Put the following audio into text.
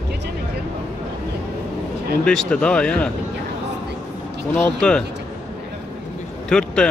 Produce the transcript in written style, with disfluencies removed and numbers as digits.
15 ta, давай yana. 16. 4 ta.